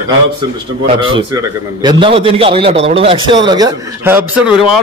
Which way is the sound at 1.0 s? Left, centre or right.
Centre.